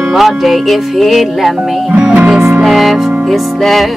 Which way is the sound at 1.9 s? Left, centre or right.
Right.